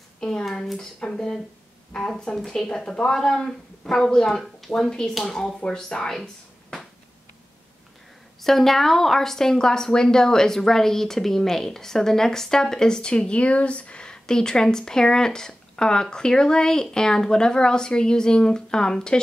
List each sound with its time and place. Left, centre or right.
0.2 s speech: centre
0.5 s a woman's voice: centre
6.2 s a sound: centre
8.4 s a woman's voice: centre